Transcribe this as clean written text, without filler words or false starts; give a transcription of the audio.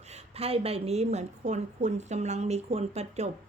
ไพ่ใบนี้เหมือนคนคุณกำลังมีคนประจบ